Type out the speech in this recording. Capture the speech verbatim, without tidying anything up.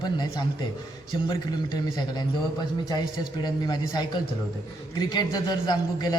पण नाही सांगते, शंभर किलोमीटर मी सायकल आणि जवळपास मी चाळीसच्या स्पीडात मी माझी सायकल चालवते. क्रिकेटचं जर सांगू गेला.